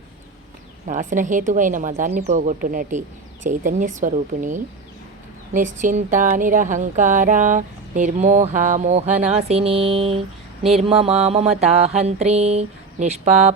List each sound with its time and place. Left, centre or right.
0.9 s speech: right
10.8 s mantra: right